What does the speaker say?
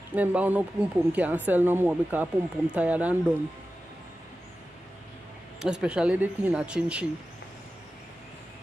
Remember, no pum pum can't sell no more because pum pum tired and done. Especially the Tina Chinchi.